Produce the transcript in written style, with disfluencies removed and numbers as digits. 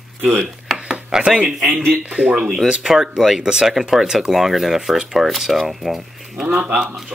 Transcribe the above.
Good. I think end it poorly. This part, like the second part, took longer than the first part, so well. Well, not that much.